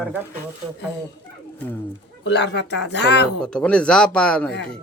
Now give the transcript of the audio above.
কলার পাতা যা হোক। কলার পাতা মানে যা পান আর কি।